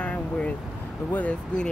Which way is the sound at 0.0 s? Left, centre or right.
Left.